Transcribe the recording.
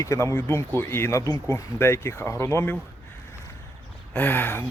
На мою думку і на думку деяких агрономів.